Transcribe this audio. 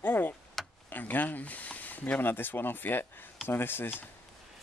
Oh, okay. We haven't had this one off yet, so this is.